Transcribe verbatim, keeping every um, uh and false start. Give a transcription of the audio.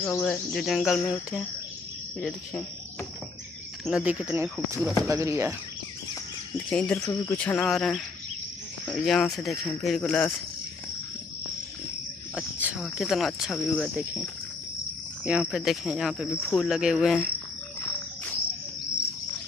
हुआ है जो जंगल में होते हैं। ये देखिए नदी कितनी खूबसूरत लग रही है। देखिए इधर पे भी कुछ अनार हैं। और यहाँ से देखें बिल्कुल ऐसे अच्छा, कितना अच्छा व्यू है। देखें यहाँ पे, देखें यहाँ पे भी फूल लगे हुए हैं।